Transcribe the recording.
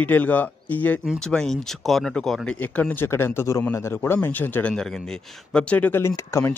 డీటెయిల్గా ఈ inch by inch, corner to corner, ఎక్కడి నుంచి ఎక్కడ ఎంత దూరం ఉన్నది కూడా మెన్షన్ చేయడం జరిగింది. వెబ్సైట్ యొక్క లింక్ కమెంట్.